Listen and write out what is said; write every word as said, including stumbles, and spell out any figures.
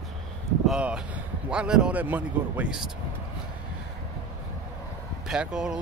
Uh, why let all that money go to waste? Pack all those.